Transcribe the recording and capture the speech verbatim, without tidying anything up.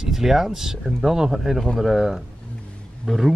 Italiaans. En dan nog een, een of andere beroemde.